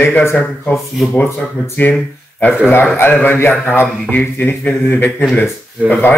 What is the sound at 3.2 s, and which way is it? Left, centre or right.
A man's voice, left.